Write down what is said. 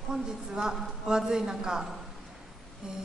本日はお暑い中、